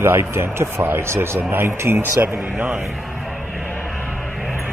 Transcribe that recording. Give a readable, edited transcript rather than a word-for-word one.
It identifies as a 1979.